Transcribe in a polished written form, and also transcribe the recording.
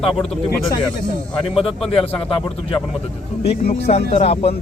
ताबडतोब ती मदत द्यायला आणि मदत पण द्यायला सांगा, ताबडतोब जी आपण मदत देतो. पीक नुकसान तर आपण.